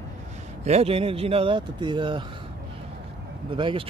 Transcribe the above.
Yeah, Gina, did you know that the Vegas